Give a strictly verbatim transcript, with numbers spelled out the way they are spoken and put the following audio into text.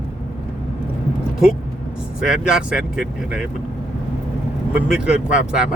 ทุกข์แสนยากแสนเข็ญแค่ไหนมัน มันไม่เกินความสามารถ